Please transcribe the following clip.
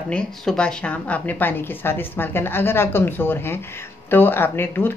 आपने सुबह शाम आपने पानी के साथ इस्तेमाल करना। अगर आप कमज़ोर हैं तो आपने दूध।